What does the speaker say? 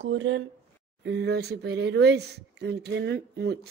Corren. Los superhéroes entrenan mucho.